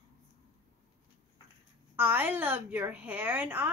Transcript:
I love your hair and